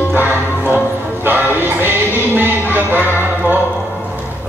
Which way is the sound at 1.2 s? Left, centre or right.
Right.